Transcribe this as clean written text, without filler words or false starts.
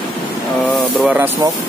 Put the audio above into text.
Berwarna smoke.